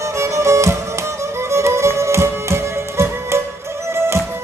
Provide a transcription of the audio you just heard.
(no speech)